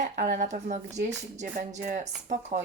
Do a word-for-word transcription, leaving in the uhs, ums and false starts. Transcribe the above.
ale na pewno gdzieś, gdzie będzie spokojnie.